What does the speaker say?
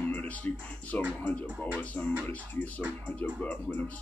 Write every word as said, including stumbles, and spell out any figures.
Murder Street, seven hundred bars on Murder Street, seven hundred bars when I'm.